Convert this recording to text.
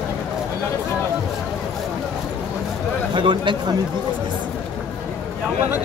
Kaga wani ɗan ƙaramin DSS.